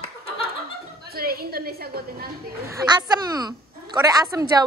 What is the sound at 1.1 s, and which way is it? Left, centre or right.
A woman's voice, right.